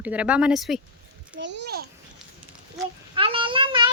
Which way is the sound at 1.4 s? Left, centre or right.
Right.